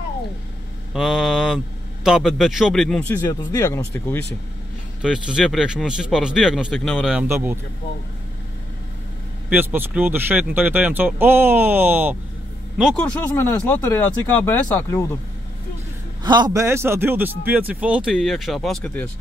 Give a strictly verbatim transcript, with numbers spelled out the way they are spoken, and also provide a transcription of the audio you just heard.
Uh, tā, bet, bet šobrīd mums iziet uz diagnostiku visi. To es uz iepriekš mums vispār uz diagnostiku nevarējām dabūt. piecpadsmit kļūdas šeit, un tagad ejam cauri. O! Nu, kurš uzminēs loterijā, cik A B S-ā kļūdu? A B S-ā divdesmit pieci faulty iekšā, paskaties.